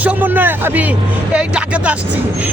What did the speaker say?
সমন্বয়ে আমি এই ঢাকাতে আসছি।